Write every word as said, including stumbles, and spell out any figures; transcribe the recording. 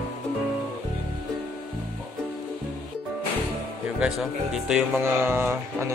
Yun guys, oh. Dito yung mga ano.